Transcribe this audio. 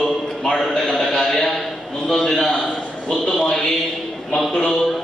ಮಾಡಿರ್ತಕ್ಕಂಥ ಕಾರ್ಯ ಮುಂದೊಂದು ದಿನ ಉತ್ತಮವಾಗಿ ಮಕ್ಕಳು.